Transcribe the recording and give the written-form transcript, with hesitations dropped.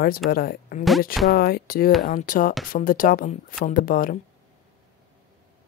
But I'm gonna try to do it on top, from the top and from the bottom.